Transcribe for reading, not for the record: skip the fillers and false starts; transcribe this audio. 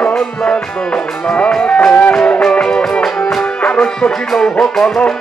আরো শশী লৌহ কলম।